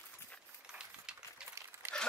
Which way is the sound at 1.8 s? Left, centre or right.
Right.